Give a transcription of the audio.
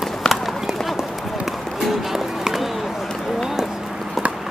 Oh, that was close. It was.